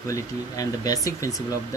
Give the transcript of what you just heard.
Equality and the basic principle of the